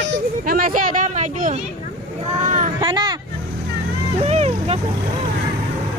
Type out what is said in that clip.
Nah, masih ada maju. Sana. Wih, nggak.